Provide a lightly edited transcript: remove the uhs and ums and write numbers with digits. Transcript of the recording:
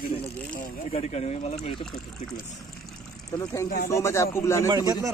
एका ठिकाणी, म्हणजे मला मिळतं प्रत्येक वेळेस. चलो, thank you so much आपको बुलाने से मुझे.